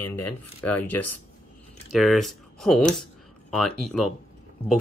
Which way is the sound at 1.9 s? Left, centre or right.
Centre.